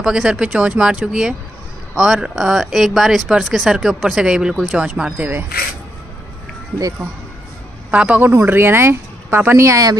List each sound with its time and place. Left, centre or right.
0.0 s speech: centre
5.1 s speech: right
7.9 s a man's voice: centre
8.2 s speech: right